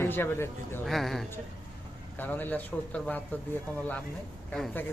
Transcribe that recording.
হিসাবে রেট দিতে হবে। হ্যাঁ। কারণ এলা 70-72 দিয়ে কোনো লাভ নেই, কারণ।